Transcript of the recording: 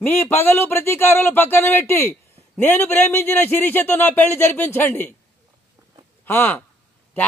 మీ పగలు ప్రతీకారాలు పక్కన పెట్టి నేను ప్రేమించిన శిరీషతో నా పెళ్లి జరిపించండి.